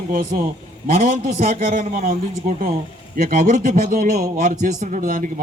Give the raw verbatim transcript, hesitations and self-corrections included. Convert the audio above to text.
కోసం మనవంతు సహకారాన్ని మనం అందించుకోవటం ఈ యొక్క అభివృద్ధి పదంలో వారు చేస్తున్నటువంటి దానికి.